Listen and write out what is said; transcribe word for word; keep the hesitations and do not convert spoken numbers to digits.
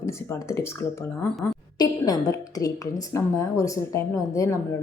Friends, இப்போ அடுத்த டிப்ஸ்குள்ளே போகலாம். Tip number three friends, நம்ம ஒரு சில டைமில் வந்து நம்மளோட.